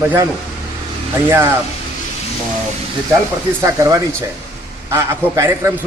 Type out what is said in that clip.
મજાનું અહીંયા જે ચલ પ્રતિષ્ઠા કરવાની છે, આ આખો કાર્યક્રમ.